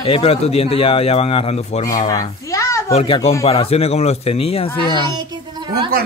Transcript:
Pero tus dientes ya van agarrando forma, va. Porque a comparación de cómo los tenías, hija. Ay, es que se nos va.